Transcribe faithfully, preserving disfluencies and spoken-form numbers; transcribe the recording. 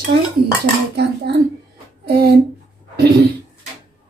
Iyo Jamaicantan.